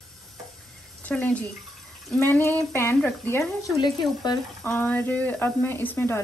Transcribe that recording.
चलें जी, मैंने पैन रख दिया है चूल्हे के ऊपर और अब मैं इसमें डाल।